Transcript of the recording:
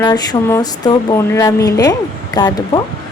সমস্ত বোনরা মিলে কাটবো।